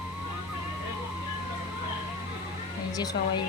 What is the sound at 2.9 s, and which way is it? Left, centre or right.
Speech, centre.